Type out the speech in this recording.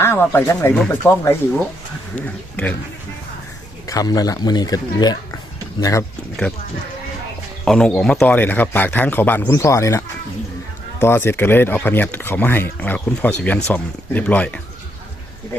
ว่าไปทางไหนบ่ไปฟ้องไหนอยู่ ก็ คำเลยละมื้อนี้ก็แวะ นะครับก็ เอานกออกมาต่อเลยนะครับ ปากทางเขาบ้านคุณพ่อนี่นะ ต่อเสร็จก็เลยเอาพะเนียดเขามาให้ว่าคุณพ่อสิเวียนซ่อมเรียบร้อย สิได้